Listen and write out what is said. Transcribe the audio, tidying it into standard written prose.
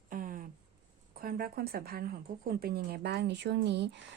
ความรักความสัมพันธ์ของพวกคุณเป็นยังไงบ้างในช่วงนี้